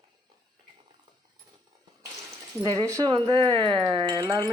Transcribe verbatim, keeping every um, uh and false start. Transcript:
இந்த டிஷ்ஷு வந்து எல்லாருமே.